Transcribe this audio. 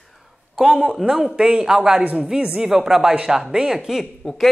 Como não tem algarismo visível para baixar bem aqui, o que